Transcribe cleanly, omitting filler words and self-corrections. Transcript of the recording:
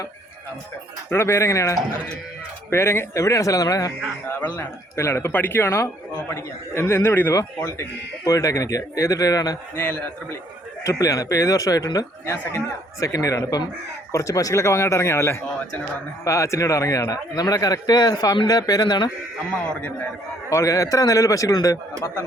ഇവരുടെ പേരെങ്ങനെയാണ്? എവിടെയാണ് സ്ഥലം നമ്മുടെ? വെള്ളനാട്. വെള്ളനാട്. ഇപ്പം പഠിക്കുവാണോ? ഓ, പഠിക്കാം. എന്ത് പഠിക്കുന്നു ഇപ്പോൾ? പോളിടെക്നിക്. പോളിടെക്നിക്ക്. ഏത് ട്രേഡാണ്? ഞാൻ ട്രിപ്പിൾ. ട്രിപ്പിൾ ആണ്. ഇപ്പോൾ ഏത് വർഷമായിട്ടുണ്ട്? ഞാൻ second year. Second year ആണ്. ഇപ്പം കുറച്ച് പശുക്കളൊക്കെ വാങ്ങാനായിട്ട് ഇറങ്ങിയാണല്ലേ? ഓ, അച്ഛനോട് വന്ന്. അപ്പോൾ അച്ഛനോട് ഇറങ്ങിയാണ്. നമ്മുടെ കറക്റ്റ് ഫാമിന്റെ പേരെന്താണ്? അമ്മ organ dairy. Organ. എത്ര നിലവിൽ പശുക്കളുണ്ട്? 10.